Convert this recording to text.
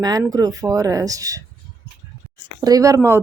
Mangrove forest, river mouth.